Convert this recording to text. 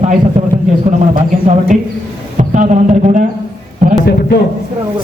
సాయి సత్యవ్రతం చేసుకోవడం మన భాగ్యం కాబట్టి భక్తాదులందరూ కూడా సేపట్లో.